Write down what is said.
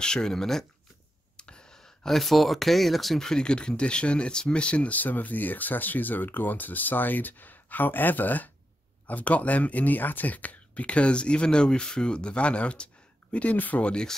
Show you in a minute. And I thought, okay, it looks in pretty good condition. It's missing some of the accessories that would go onto the side. However, I've got them in the attic because even though we threw the van out, we didn't throw all the